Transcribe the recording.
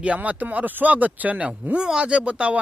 મીડિયામાં તમારું સ્વાગત છે અને હું આજે બતાવવા.